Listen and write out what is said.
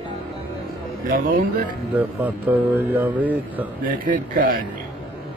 ¿De a dónde? De Pastor Bellavista. ¿De qué calle?